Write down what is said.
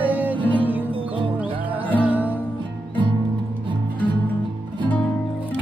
えに行こうか。